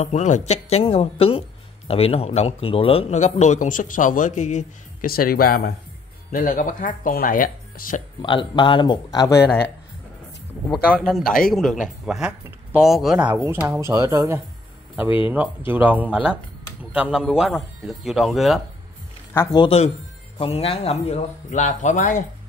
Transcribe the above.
Cũng rất là chắc chắn, cứng, tại vì nó hoạt động cường độ lớn, nó gấp đôi công suất so với cái series 3 mà. Nên là các bác hát con này á, 301 AV này á, các bác đánh đẩy cũng được này, và hát to cỡ nào cũng sao, không sợ hết trơn nha. Tại vì nó chịu đòn mạnh lắm, 150W mà, lực chịu đòn ghê lắm. Hát vô tư, không ngán ngẩm gì đâu, là thoải mái nha.